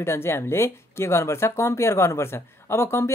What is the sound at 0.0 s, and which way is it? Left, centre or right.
Speech, left.